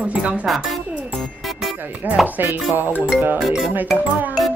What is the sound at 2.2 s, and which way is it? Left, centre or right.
Music, right.